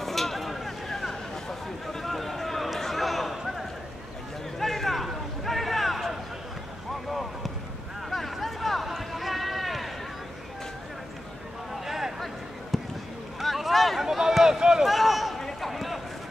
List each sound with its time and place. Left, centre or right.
0.0 s a sound: centre
7.1 s basketball bounce: centre
8.1 s run: centre
11.7 s a sound: centre
12.7 s fireworks: centre
13.4 s boat: centre
14.0 s run: centre
14.9 s a sound: centre
15.3 s run: centre